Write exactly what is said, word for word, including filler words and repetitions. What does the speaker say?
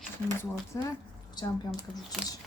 pięć złotych. Chciałam piątkę wrzucić.